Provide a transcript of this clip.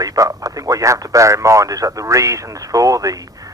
But I think what you have to bear in mind is that the reasons for the